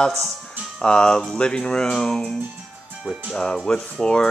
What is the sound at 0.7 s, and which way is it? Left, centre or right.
Speech, centre.